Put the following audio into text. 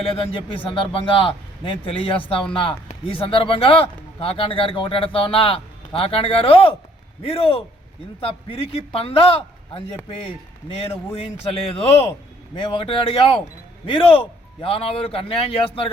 లేదని చెప్పి ఈ సందర్భంగా నేను తెలియజేస్తా ఉన్నా. ఈ సందర్భంగా కాకాణి గారికి ఒకటి అడుగుతా ఉన్నా, కాకాణి గారు మీరు ఇంత పిరికి పంద అని చెప్పి నేను ఊహించలేదు. మేము ఒకటే అడిగాం, మీరు యానాదులకు అన్యాయం చేస్తున్నారు.